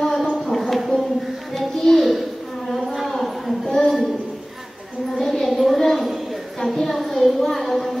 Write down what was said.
ก็ต้องขอขอบคุณแจ็คกี้แล้วก็เติ้ล เราได้เรียนรู้เรื่องจากที่เราเคยรู้ว่าเราทำ